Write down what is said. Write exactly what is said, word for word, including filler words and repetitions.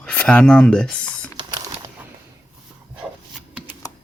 Fernandes.